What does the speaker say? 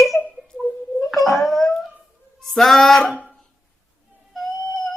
Sir.